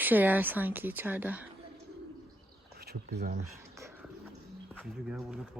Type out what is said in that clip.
Şeyler sanki içeride. Çok güzelmiş. Gel burada.